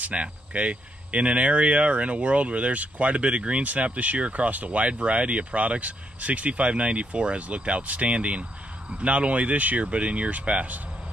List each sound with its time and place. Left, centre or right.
0.0 s speech: right